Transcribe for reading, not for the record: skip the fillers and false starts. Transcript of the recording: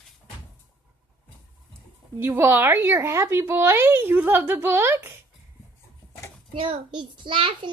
You are? You're a happy boy? You love the book? No, he's laughing.